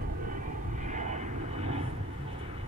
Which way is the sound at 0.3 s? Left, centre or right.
Right.